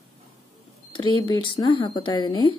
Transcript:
3 ಬೀಡ್ಸ್ನ ಹಾಕೋತಾ ಇದ್ದೀನಿ.